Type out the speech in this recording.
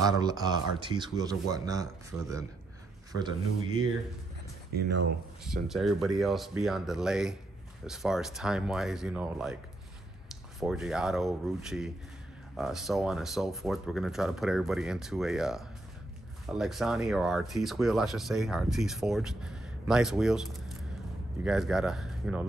Lot of Artiste wheels or whatnot for the new year. You know, since everybody else be on delay as far as time wise, you know, like 4J Auto, Rucci, so on and so forth. We're gonna try to put everybody into a Lexani or Artiste wheel, I should say, Artiste Forged. Nice wheels. You guys gotta, you know,